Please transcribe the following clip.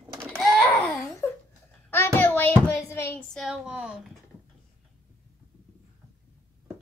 Ugh. I've been waiting for this thing so long.